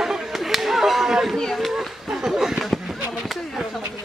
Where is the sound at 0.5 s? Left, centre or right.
Centre.